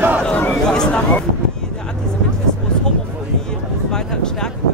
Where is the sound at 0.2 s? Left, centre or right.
Centre.